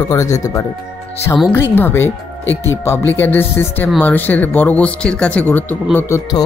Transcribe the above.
করা যেতে পারে। সামগ্রিকভাবে একটি public address system মানুষের বড় গোষ্ঠীর কাছে গুরুত্বপূর্ণ তথ্য।